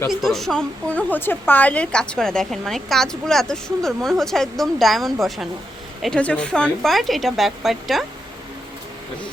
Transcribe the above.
কিন্তু সম্পূর্ণ হচ্ছে পার্লের কাজ করা, দেখেন মানে কাজগুলো এত সুন্দর, মনে হচ্ছে একদম ডায়মন্ড বসানো। এটা হচ্ছে ফ্রন্ট পার্ট, এটা ব্যাক পার্টটা।